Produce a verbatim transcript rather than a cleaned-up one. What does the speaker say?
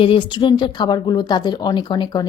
রেস্টুরেন্টের খাবারগুলো তাদের অনেক অনেক অনেক।